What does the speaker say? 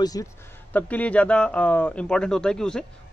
Seeds, तब के लिए ज़्यादा इंपॉर्टेंट होता है कि उसे।